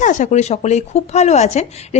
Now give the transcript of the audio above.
আশা করি সকলেই খুব ভালো আছেন।